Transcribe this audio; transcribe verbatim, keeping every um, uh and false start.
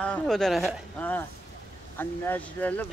ودارها. آه عندنا جلالب.